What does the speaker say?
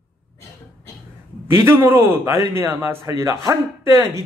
믿음으로 말미암아 살리라. 한때.